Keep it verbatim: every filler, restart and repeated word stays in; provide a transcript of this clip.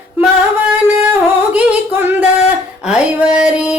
ಮಾವನ ಹೋಗಿ ಕೊಂದ ಐವರಿ.